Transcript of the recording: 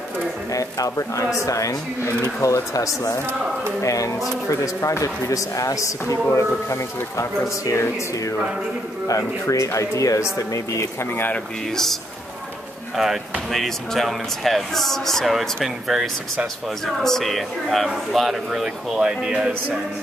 Albert Einstein and Nikola Tesla. And for this project, we just asked the people that were coming to the conference here to create ideas that may be coming out of these ladies and gentlemen's heads. So it's been very successful, as you can see. A lot of really cool ideas and